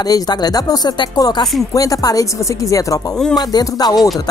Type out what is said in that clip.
Parede, tá, galera? Dá pra você até colocar 50 paredes se você quiser, tropa. Uma dentro da outra, tá?